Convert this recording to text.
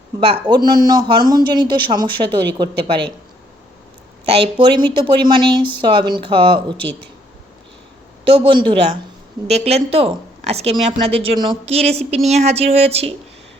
বা অন্যান্য হরমোনজনিত সমস্যা তৈরি করতে পারে। তাই পরিমিত পরিমাণে সয়াবিন খাওয়া উচিত। তো বন্ধুরা, দেখলেন তো আজকে আমি আপনাদের জন্য কী রেসিপি নিয়ে হাজির হয়েছি।